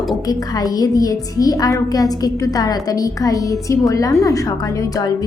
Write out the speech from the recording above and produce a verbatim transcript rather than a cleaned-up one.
ওকে খাইয়ে দিয়েছি, আর ওকে আজকে একটু তাড়াতাড়ি খাইয়েছি, বললাম না সকালে ওই জল।